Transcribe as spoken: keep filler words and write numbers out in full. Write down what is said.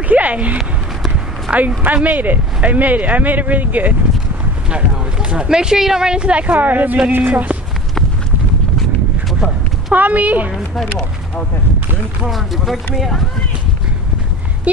Okay. I, I made it. I made it. I made it really good. Make sure you don't run into that car that's about to cross. What's up? Homie! Oh, you're on the sidewalk. Okay. You're in the car. You fucked me up.